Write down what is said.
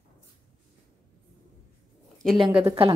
ಇಲ್ಲಂಗದು.